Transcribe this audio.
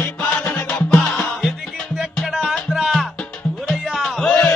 పాలన గొప్ప. ఎదిగిందెక్కడ ఆంధ్ర ఊరయ్యా.